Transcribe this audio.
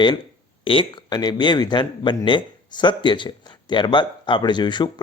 1 અને 2 વિધાન બંને સત્ય છે. ત્યારબાદ આપણે જોઈશું.